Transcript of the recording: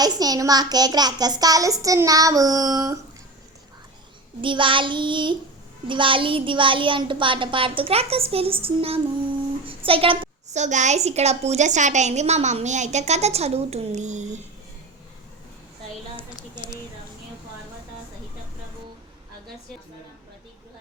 Guys, నేను మా అక్కయ్య క్రాకర్స్ కాలుస్తున్నాము. దివాలి దివాలి దివాలి అంటూ పాట పాడుతూ క్రాకర్స్ పేలుస్తున్నాము. సో గాయస్, ఇక్కడ పూజ స్టార్ట్ అయింది. మా మమ్మీ అయితే కథ చదువుతుంది. కైలాసశిఖరే రమ్యే పార్వతా సహిత ప్రభో అగస్త్య ప్రతిగృహ.